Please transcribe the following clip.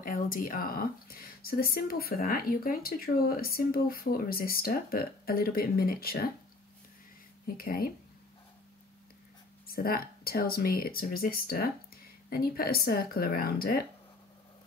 LDR. So the symbol for that, you're going to draw a symbol for a resistor, but a little bit miniature. Okay, so that tells me it's a resistor. Then you put a circle around it.